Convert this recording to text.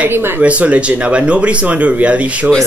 Pretty much. We're so legit now, but nobody still want to do a reality show.